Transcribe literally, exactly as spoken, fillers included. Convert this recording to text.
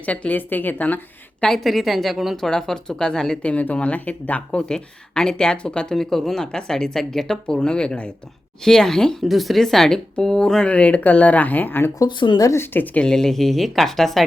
त्याच्यात लेस ते घेताना काहीतरी त्यांच्याकडून थोडाफार चुका झाले, ते मी तुम्हाला हे दाखवते आणि त्या चुका तुम्ही करू नका, साडीचा गेटअप पूर्ण वेगळा येतो. ही आहे दुसरी साडी, पूर्ण रेड कलर आहे आणि खूप सुंदर स्टिच केलेली ही ही काष्टा साडी.